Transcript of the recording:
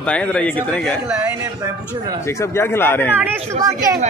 बताएं जरा ये कितने का है? खिलाया इन्हें बताएं, पूछे जरा। शेख साहब क्या खिला रहे हैं? सुबह के।